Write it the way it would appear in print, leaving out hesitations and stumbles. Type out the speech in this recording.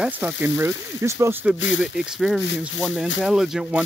That's fucking rude. You're supposed to be the experienced one, the intelligent one.